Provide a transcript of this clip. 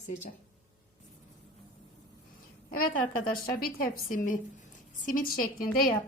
Evet arkadaşlar, bir tepsimi simit şeklinde yaptım.